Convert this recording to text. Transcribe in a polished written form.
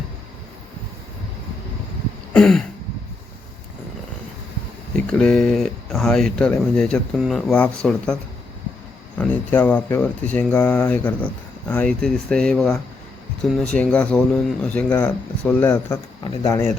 इकडे हा हीटर आहे, म्हणजे याच्यातून वाफ सोडतात आणि त्या वाफेवरती शेंगा हे करतात. हा इथे दिसतंय हे बघा, इथून शेंगा सोलून शेंगा सोलल्या जातात आणि दाणे येतात.